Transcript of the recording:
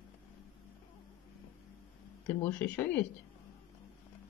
Ты будешь еще есть?